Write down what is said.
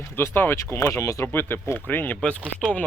Доставочку можемо зробити по Україні безкоштовно.